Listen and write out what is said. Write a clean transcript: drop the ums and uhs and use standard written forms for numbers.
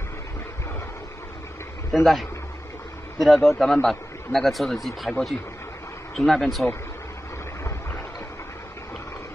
现在这条沟，咱们把那个抽水机抬过去，从那边抽。